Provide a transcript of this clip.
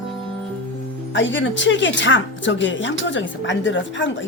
아, 이거는 칠게장 저기 향토정에서 만들어서 판 거.